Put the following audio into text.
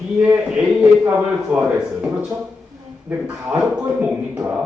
B의 A의 값을 구하라 했어요. 그렇죠? 근데 가조건이 뭡니까?